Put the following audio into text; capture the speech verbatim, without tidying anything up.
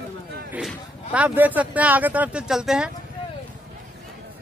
तो आप देख सकते हैं आगे तरफ से चलते हैं।